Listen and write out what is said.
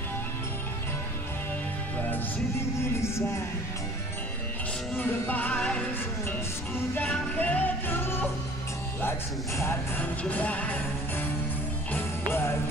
Well, Zilly really sad. Screwed up eyes and screwed down hairdo, like some cat from Japan. Well,